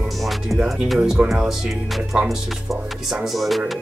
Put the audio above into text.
wouldn't want to do that. He knew he was going to LSU. He made a promise to his father. He signed his letter.